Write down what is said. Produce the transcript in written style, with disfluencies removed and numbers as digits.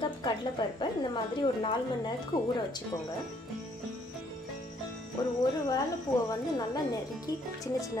Cup கடலைப்பருப்பை இந்த மாதிரி ஒரு 4 மணி நேரத்துக்கு ஊற வச்சுக்கோங்க. ஒரு வாழைப்பூவை வந்து நல்லா நெருக்கி சின்ன சின்ன.